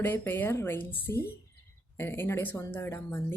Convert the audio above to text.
என்னுடைய பெயர் ரெயின்சி. என்னுடைய சொந்த இடம் வந்து